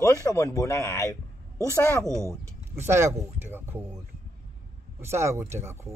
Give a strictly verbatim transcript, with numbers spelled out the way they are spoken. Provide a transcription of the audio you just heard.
Ngolu hlobo ndibona ngayo usaya kude. Usaya kude kakhulu, usaya kude kakhulu.